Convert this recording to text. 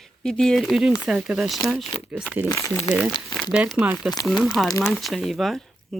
Bir diğer ürün ise arkadaşlar, şöyle göstereyim sizlere. Berk markasının harman çayı var.